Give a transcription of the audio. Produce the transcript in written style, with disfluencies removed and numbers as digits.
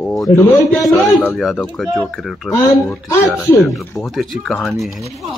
और जो खेसारी लाल यादव का जो कैरेक्टर है, बहुत ही प्यारा कैरेक्टर, बहुत ही अच्छी कहानी है।